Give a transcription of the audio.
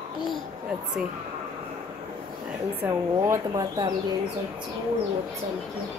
Let's see. इंसा वत माता आमगे, इंसा चड वत सामकें.